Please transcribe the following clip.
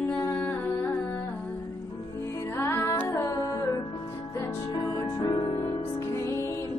Night. I heard that your dreams came.